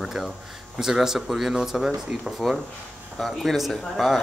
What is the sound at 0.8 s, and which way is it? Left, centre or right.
Speech, centre.